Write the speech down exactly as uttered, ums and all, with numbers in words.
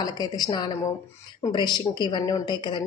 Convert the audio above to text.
వాళ్ళకైతే స్నానము, బ్రషింగ్కి ఇవన్నీ ఉంటాయి కదండి.